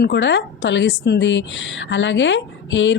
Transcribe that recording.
కూడా తొలగిస్తుంది. అలాగే హెయిర్.